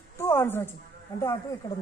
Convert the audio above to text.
2 answer వచ్చింది. అంటే ఆ 2 ఇక్కడ ఉంది.